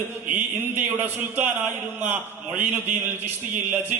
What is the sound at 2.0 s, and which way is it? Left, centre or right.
A man's voice, right.